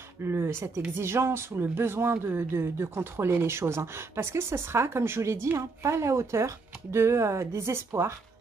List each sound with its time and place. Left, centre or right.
0.2 s speech: right